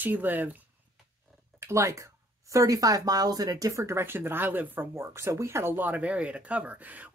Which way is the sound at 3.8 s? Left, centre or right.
Right.